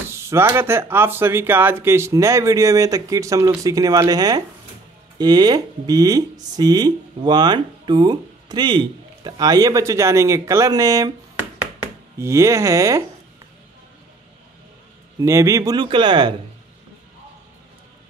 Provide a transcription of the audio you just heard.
स्वागत है आप सभी का आज के इस नए वीडियो में। तो किड्स हम लोग सीखने वाले हैं A B C 1 2 3। तो आइए बच्चों जानेंगे कलर नेम। ये है navy blue colour.